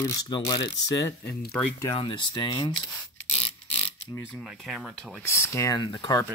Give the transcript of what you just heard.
We're just going to let it sit and break down the stains. I'm using my camera to like scan the carpet.